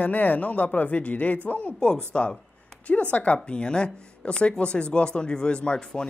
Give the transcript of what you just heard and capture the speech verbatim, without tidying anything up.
Né? Não dá pra ver direito. Vamos, pô, Gustavo, tira essa capinha, né? Eu sei que vocês gostam de ver o smartphone.